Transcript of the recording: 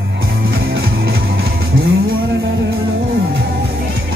What another.